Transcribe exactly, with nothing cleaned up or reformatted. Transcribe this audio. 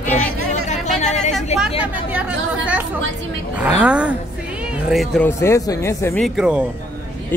En vez de meter cuarta, metía retroceso. Ah, sí. Retroceso en ese micro.